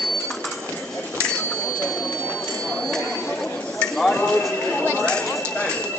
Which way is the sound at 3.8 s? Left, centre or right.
Centre.